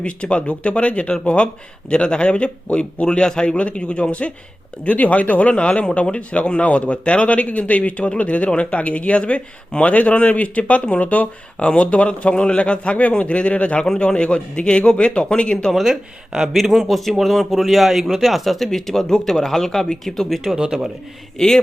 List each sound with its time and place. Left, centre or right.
0.0 s a man's voice: left
4.9 s a man's voice: left
15.8 s speech: centre
16.5 s a man's voice: centre
20.6 s speech: centre
21.3 s speech: centre